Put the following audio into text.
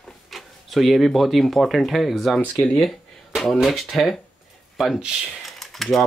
सो ये भी बहुत ही इंपॉर्टेंट है एग्ज़ाम्स के लिए। और नेक्स्ट है पंच, जो आप।